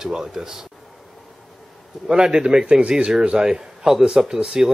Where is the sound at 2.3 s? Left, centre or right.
Right.